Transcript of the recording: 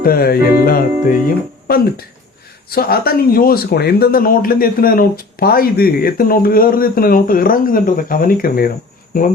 எல்லாத்தையும் வந்துட்டு. ஸோ அதான் நீங்கள் யோசிக்கணும், எந்தெந்த நோட்லேருந்து எத்தனை நோட்ஸ் பாயுது, எத்தனை நோட்டு ஏறுது, எத்தனை நோட்டு இறங்குதுன்றதை கவனிக்கிற நேரம். உங்களை வந்து.